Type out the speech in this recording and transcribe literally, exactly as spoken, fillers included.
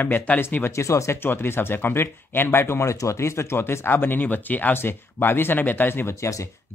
બેતાલીસની વચ્ચે શું આવશે? ચોત્રીસ આવશે. Complete. N by two મળે ચોત્રીસ, તો ચોત્રીસ આ બંનેની વચ્ચે આવશે, બાવીસ અને બેતાલીસની વચ્ચે આવશે.